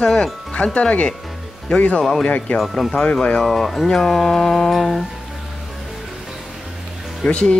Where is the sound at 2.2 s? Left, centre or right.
Left.